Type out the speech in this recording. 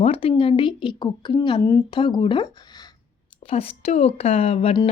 more thing అండి, ఈ cooking అంతా కూడా ఫస్ట్ ఒక 1